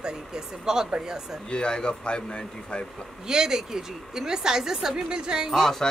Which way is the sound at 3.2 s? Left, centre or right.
Centre.